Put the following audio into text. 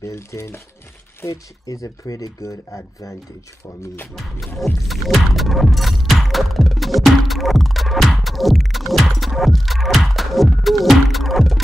Built in, which is a pretty good advantage for me if you ask.